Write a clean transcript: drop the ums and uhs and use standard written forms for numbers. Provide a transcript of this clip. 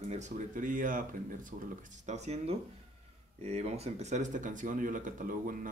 Aprender sobre teoría, aprender sobre lo que se está haciendo. Vamos a empezar esta canción, yo la catalogo en una